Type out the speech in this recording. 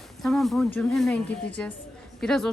Tamam Boncuğum, hemen gideceğiz. Biraz.